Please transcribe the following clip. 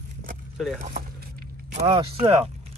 这里好。啊，是呀。